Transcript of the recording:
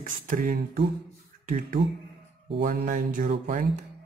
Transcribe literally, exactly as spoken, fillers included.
Six three into T two one nine zero point.